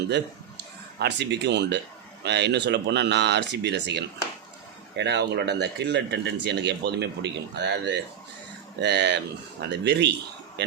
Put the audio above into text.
வந்து ஆர்சிபிக்கும் உண்டு. இன்னும் சொல்லப்போனால் நான் ஆர்சிபி ரசிகன். ஏன்னா அவங்களோட அந்த கில்லர் டெண்டன்சி எனக்கு எப்போதுமே பிடிக்கும். அதாவது அந்த வெறி.